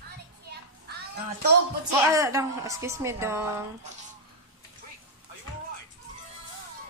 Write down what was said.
Ah, tog po siya. Oh, dong. Excuse me, dong.